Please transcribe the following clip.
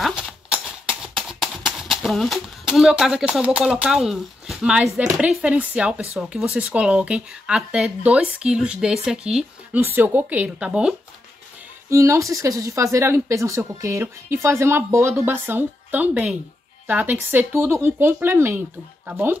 Pronto. No meu caso aqui eu só vou colocar um, mas é preferencial, pessoal, que vocês coloquem até 2 quilos desse aqui no seu coqueiro, tá bom? E não se esqueça de fazer a limpeza no seu coqueiro e fazer uma boa adubação também, tá? Tem que ser tudo um complemento, tá bom?